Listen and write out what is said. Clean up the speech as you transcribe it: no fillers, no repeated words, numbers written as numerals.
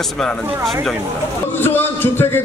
했으면 하는 심정입니다. 검소한 주택에.